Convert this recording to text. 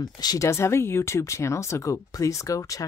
She does have a YouTube channel, so please go check